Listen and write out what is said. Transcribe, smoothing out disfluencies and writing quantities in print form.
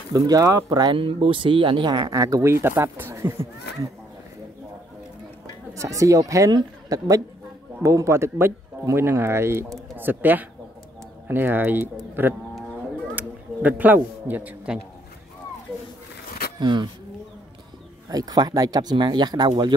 ដុំយក brand Busi អានេះអាកវីតតាត់សាក់ស៊ី open ទឹកប៊ិចបូមពណ៌ទឹកប៊ិចជាមួយនឹងហើយសទះអានេះហើយរឹតផ្លូវយត់ចាញ់ហើយខ្វះដៃចាប់ស៊ីម៉ាយ៉ាស់ក្តៅវល់។